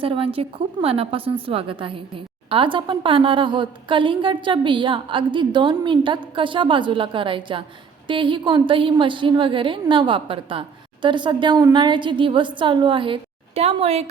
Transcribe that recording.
सर्वांचे खूप मनापासून स्वागत आहे. आज आपण पाहणार आहोत कलिंगडच्या बिया अगदी 2 मिनिटात कशा बाजूला करायच्या, तेही कोणतंही मशीन वगैरे न वापरता. तर सध्या उन्हाळ्याचे दिवस चालू आहेत, त्यामुळे.